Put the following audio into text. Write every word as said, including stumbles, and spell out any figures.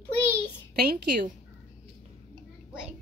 Please. Thank you. Wait.